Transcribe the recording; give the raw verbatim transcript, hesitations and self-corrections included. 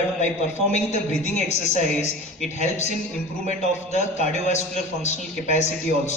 By performing the breathing exercise, it helps in improvement of the cardiovascular functional capacity also.